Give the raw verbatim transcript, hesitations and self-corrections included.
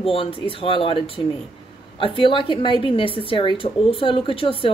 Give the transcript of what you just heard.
Wands is highlighted to me. I feel like it may be necessary to also look at yourself.